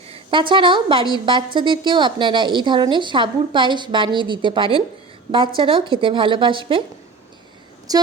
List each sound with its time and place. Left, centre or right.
0.1 s a woman's voice: right
7.9 s speech: centre